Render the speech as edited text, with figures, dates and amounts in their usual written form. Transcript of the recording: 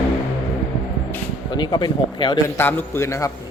ตัวนี้ก็เป็น 6 แถวเดินตามลูกปืนนะครับ